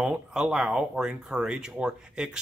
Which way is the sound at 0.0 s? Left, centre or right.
Centre.